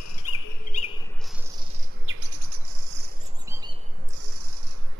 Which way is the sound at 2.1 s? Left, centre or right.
Right.